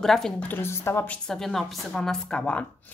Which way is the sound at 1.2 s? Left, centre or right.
Centre.